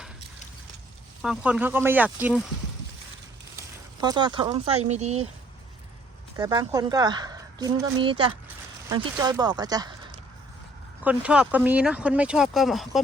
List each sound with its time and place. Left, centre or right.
1.2 s speech: centre
4.0 s speech: centre
6.3 s speech: centre
11.0 s speech: centre